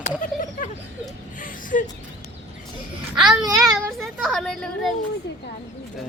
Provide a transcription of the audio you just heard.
আমি হ্যাঁ বলছে তখন হইলো।